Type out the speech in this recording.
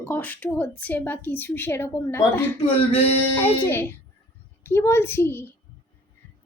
কষ্ট হচ্ছে বা কিছু সেরকম না। পটি তুলবে। এই যে কি বলছি।